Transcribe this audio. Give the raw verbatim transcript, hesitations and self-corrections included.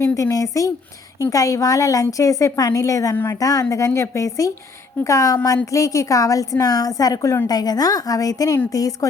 తినేసి ఇంకా ఇవాళ లంచ్ చేసే పని లేదనమాట. అందుకని చెప్పేసి ఇంకా మంత్లీకి కావాల్సిన సరుకులు ఉంటాయి కదా, అవైతే నేను తీసుకొ.